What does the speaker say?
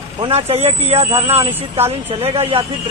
होना चाहिए कि यह धरना अनिश्चितकालीन चलेगा या फिर।